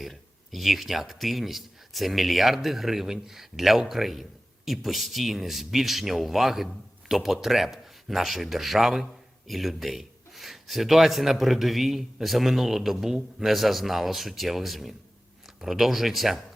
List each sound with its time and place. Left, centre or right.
0.0 s speech: centre